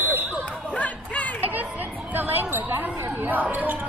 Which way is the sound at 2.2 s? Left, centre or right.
Right.